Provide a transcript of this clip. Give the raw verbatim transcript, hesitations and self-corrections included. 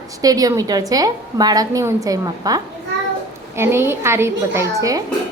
સ્ટેડિયોમીટર છે, બાળકની ઊંચાઈ માપવા. એની આ રીત બતાવી છે.